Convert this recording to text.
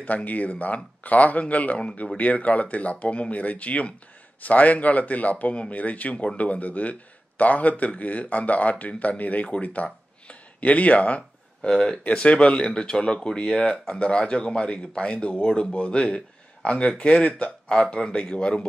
தங்கியிருந்தான். காகங்கள் அவனுக்கு விடியற் காலத்தில் அப்பமும் இறைச்சியும் சாயங்காலத்தில் அப்பமும் இறைச்சியும் கொண்டு வந்தது. தாகத்திற்கு அந்த ஆற்றின் தண்ணீரை குடித்தான். எலியா யேசபேல் என்று சொல்லக்கூடிய அந்த ராஜகுமாரிக்கு பயந்து ஓடும்போது அங்க கேரித் ஆற்றண்டைக்கு வரும்போது.